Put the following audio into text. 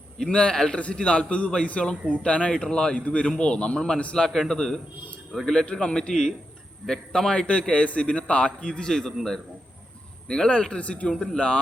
ഇന്ന് ഇലക്ട്രിസിറ്റി 40 പൈസയോളം കൂട്ടാനായിട്ടുള്ള ഇത് വരുമ്പോൾ നമ്മൾ മനസ്സിലാക്കേണ്ടത്, റെഗുലേറ്ററി കമ്മിറ്റി വ്യക്തമായിട്ട് KSEBനെ താക്കീത് ചെയ്തിട്ടുണ്ടായിരുന്നു. നിങ്ങൾ ഇലക്ട്രിസിറ്റി കൊണ്ട്